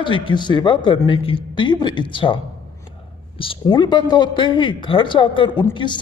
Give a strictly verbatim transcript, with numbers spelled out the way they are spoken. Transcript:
जी की सेवा करने की तीव्र इच्छा। स्कूल बंद होते ही घर जाकर उनकी।